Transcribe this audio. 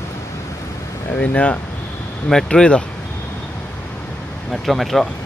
പിന്നെ മെട്രോ ഇതാ, മെട്രോ.